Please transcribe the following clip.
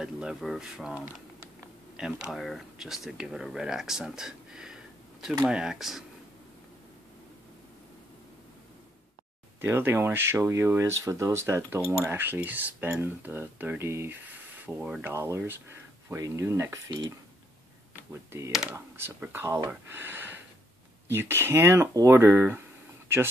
Lever from Empire just to give it a red accent to my axe. The other thing I want to show you is for those that don't want to actually spend the $34 for a new neck feed with the separate collar, you can order just